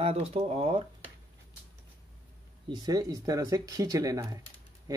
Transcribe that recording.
है दोस्तों, और इसे इस तरह से खींच लेना है।